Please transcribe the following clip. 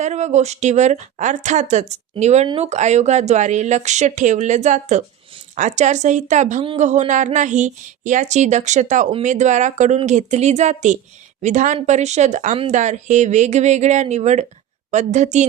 सर्व गोष्टीवर अर्थातच निवडणूक आयोगाद्वारे लक्ष ठेवलं जातं. आचारसंहिता भंग होणार नाही याची दक्षता उमेदवाराकडून घेतली जाते. विधान परिषद आमदार हे वेगवेगळ्या निवड पद्धतीने.